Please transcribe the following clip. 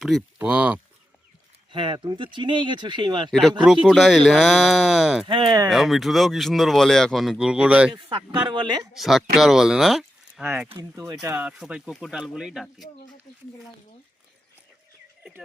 রে বাপ! হ্যাঁ, তুমি তো চিনেই গেছো সেই মাছটা। এটা আমি ভাবছি ক্রোকোডাইল। চিনতে পারবে না। হ্যাঁ। হ্যাঁ। হ্যাঁ, মিঠুদাও কি সুন্দর বলে এখন ক্রোকোডাইল। এটাকে সাক্কার বলে। সাক্কার বলে না? হ্যাঁ, কিন্তু এটা সবাই ক্রোকোডাইল বলেই ডাকে।